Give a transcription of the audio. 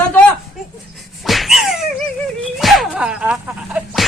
તો.